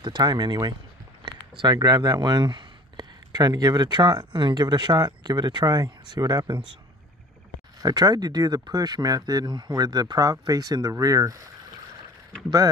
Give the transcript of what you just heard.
The time anyway. So I grabbed that one, trying to give it a trot and give it a shot, give it a try, see what happens. I tried to do the push method where the prop facing the rear, but